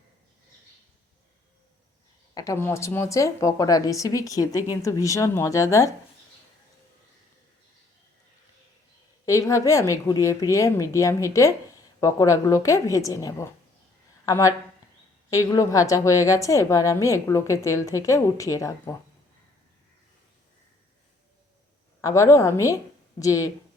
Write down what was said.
একটা মচমচে পকোড়া রেসিপি, খেতে কিন্তু ভীষণ মজাদার। এইভাবে আমি ঘুরিয়ে ফিরিয়ে মিডিয়াম হিটে পকোড়াগুলোকে ভেজে নেব। আমার এগুলো ভাজা হয়ে গেছে, এবার আমি এগুলোকে তেল থেকে উঠিয়ে রাখব। আবারও আমি যে